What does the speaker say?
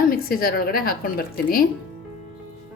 Mixie jar ಒಳಗಡೆ ಹಾಕ್ಕೊಂಡು ಬರ್ತೀನಿ.